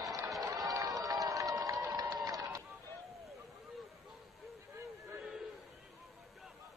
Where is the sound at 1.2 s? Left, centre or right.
Right.